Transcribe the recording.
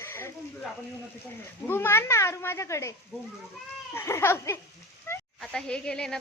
Boom आण ना आरू माझ्याकडे. राहू दे. आता हे गेले ना.